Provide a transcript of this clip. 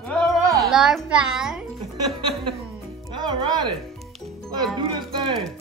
All right. All righty. Let's do this thing.